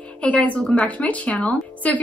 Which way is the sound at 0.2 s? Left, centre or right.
Left.